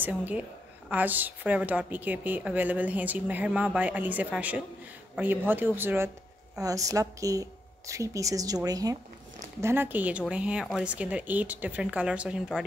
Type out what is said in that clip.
से होंगे। आज forever.pk पे अवेलेबल हैं जी मेहरमा बाय अलीज़े फैशन और ये बहुत ही खूबसूरत स्लब के 3 पीसेस जोड़े हैं, धना के ये जोड़े हैं और इसके अंदर 8 डिफरेंट कलर्स और एम्ब्रॉयडरी।